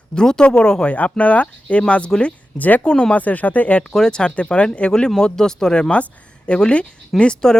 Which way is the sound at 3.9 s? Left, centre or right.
Centre.